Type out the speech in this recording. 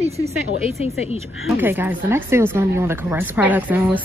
2 cents or 18 cents each. Okay, guys, the next sale is going to be on the Caress products. And on